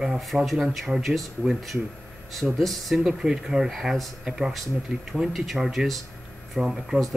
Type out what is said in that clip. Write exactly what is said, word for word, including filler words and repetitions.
uh, fraudulent charges went through. So this single credit card has approximately twenty charges from across the